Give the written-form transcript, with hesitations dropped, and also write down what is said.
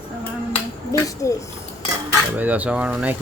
Dish dish. તો ભાઈ, તો સવાણું નાખ્યું.